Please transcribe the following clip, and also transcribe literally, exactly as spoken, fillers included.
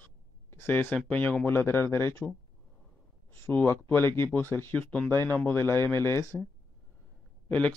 que se desempeña como lateral derecho. Su actual equipo es el Houston Dynamo de la M L S. El ex.